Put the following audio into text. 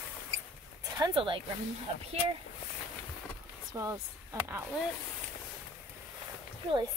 Tons of legroom up here, as well as an outlet. It's really